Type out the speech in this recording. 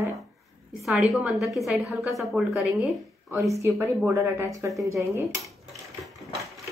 इस साड़ी को हम अंदर की साइड हल्का सा फोल्ड करेंगे और इसके ऊपर ही बॉर्डर अटैच करते हुए जाएंगे।